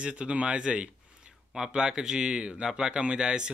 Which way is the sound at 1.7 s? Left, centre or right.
Centre.